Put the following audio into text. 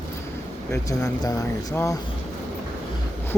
베트남 다낭에서.